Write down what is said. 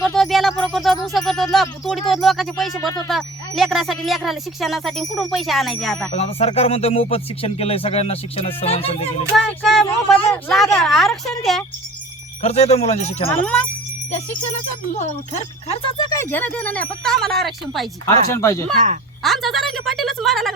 करतो, बेलापुर करतो, ऊस करतो, तोडितो, लोकांचे पैसे भरतो तर लेकरासाठी, लेकराला शिक्षणासाठी कुठून पैसे आणायचे आता? पण आता सरकार म्हणतोय मोफत शिक्षण केलंय, सगळ्यांना शिक्षणात समान संधी केली. काय काय मोफत लागा, आरक्षण द्या. खर्च येतोय मुलांच्या शिक्षणाला. आणि मग त्या शिक्षणाचा खर्चाचं काही घेणं देणं नाही, फक्त आम्हाला आरक्षण पाहिजे. आरक्षण पाहिजे. आमचा जरांगे पाटीलच मारायला.